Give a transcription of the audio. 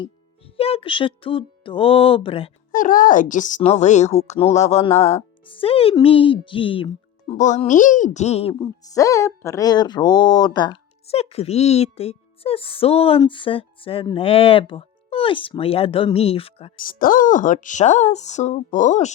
Як же тут добре, Радісно вигукнула вона. Це мій дім, Бо мій дім — це природа. Це квіти, це сонце, це небо. Ось моя домівка. З того часу Божа.